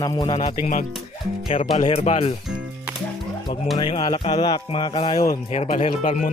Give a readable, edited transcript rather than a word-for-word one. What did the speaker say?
Na muna nating mag herbal herbal. Wag muna yung alak-alak, mga kanayon. Herbal herbal muna.